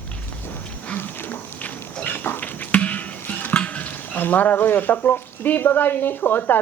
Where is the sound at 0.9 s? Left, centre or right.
Left.